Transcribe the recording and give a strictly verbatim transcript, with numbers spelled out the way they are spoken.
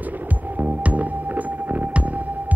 (no speech)